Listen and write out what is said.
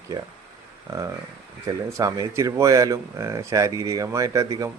ചില സമയം ഇച്ചിരി പോയാലും ശാരീരികമായിട്ടധികം.